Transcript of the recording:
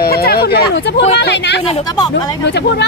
ถ้าเจอคุณลุงหนูจะพูดว่าอะไรนะ จะบอกอะไร หนูจะพูดว่า